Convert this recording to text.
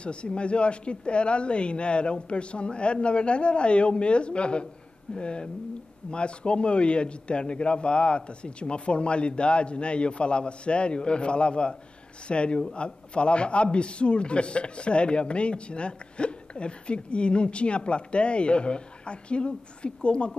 Assim, mas eu acho que era além, né? Era um personagem, na verdade era eu mesmo, mas como eu ia de terno e gravata, assim, tinha uma formalidade, né? E eu falava sério, falava absurdos seriamente, né? E não tinha plateia, aquilo ficou uma coisa.